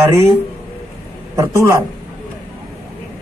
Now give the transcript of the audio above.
Tertular.